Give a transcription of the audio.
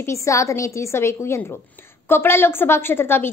ಸಾಧನೆ ತಿಳಿಸಬೇಕು ಎಂದರು. ಕೊಪ್ಪಳ ಲೋಕಸಭಾ ಕ್ಷೇತ್ರದ.